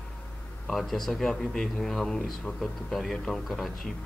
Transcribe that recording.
आज जैसा कि आप ये देख रहे हैं, हम इस वक्त बहरिया टाउन कराची।